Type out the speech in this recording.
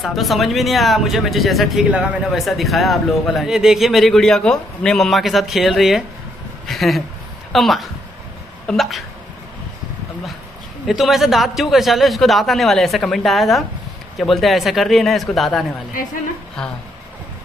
तो समझ में नहीं आया मुझे, मुझे जैसा ठीक लगा मैंने वैसा दिखाया आप लोगों को। ये देखिए मेरी गुड़िया को अपने मम्मा के साथ खेल रही है। अम्मा अम्मा अम्मा, ये तुम ऐसे दांत क्यों कर चलो, इसको दांत आने वाले हैं, ऐसा कमेंट आया था, क्या बोलते हैं, ऐसा कर रही है ना, इसको दांत आने वाले। ऐसा ना। हाँ।